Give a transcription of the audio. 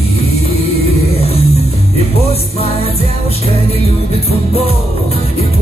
И пусть моя девушка не любит футбол.